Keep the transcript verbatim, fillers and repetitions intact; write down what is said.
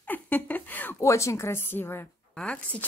Очень красивая. Так, сейчас.